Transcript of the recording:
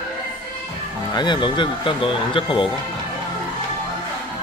아니야, 영재 일단 너 영재 거 먹어.